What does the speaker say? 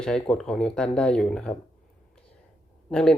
ใช้กฎของนิวตันได้อยู่นะครับ นักเรียน